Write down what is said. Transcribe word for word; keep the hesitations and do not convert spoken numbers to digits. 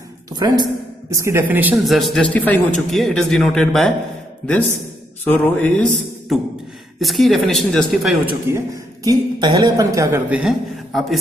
तो फ्रेंड्स, इसकी definition justify हो चुकी है। It is denoted by this, so rho is two. इसकी डेफिनेशन जस्टिफाई हो चुकी है कि पहले अपन क्या करते हैं, आप।